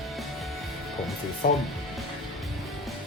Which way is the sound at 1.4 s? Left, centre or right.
Left.